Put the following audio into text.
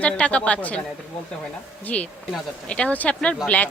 টাকা পাচ্ছেন। বলতে হয় না। জি, 3000 টাকা। এটা হচ্ছে আপনার ব্ল্যাক।